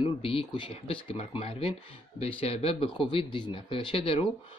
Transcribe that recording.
ال billet كلشي حبس كما راكم عارفين بسبب الكوفيد 19. فاش داروا؟